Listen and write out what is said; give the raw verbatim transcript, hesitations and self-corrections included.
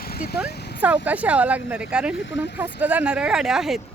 तिथून सावकाश यावं लागणार आहे, कारण इकडून फास्ट जाणाऱ्या गाड्या आहेत.